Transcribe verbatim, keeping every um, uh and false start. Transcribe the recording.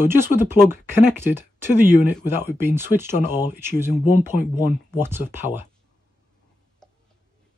So just with the plug connected to the unit without it being switched on at all, it's using one point one watts of power.